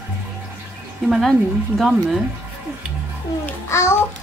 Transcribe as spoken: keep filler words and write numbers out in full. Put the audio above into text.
今何？ガム？うん、青。